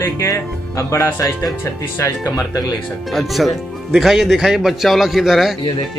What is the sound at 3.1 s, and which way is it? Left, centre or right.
Speech, centre.